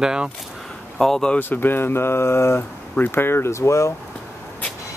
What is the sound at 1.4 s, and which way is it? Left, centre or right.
Speech, left.